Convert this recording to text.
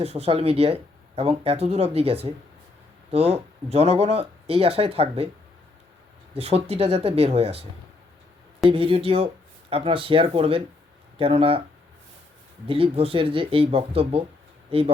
Social মিডিয়ায় এবং এতদূর অবধি গেছে, তো জনগণও এই আশায় থাকবে যে সত্যিটা যাতে বের হয়ে আসে। এই ভিডিওটিও আপনারা শেয়ার করবেন, কেননা দিলীপ ঘোষের যে এই বক্তব্য, এই।